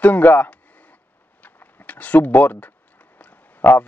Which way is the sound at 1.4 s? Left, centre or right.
Left.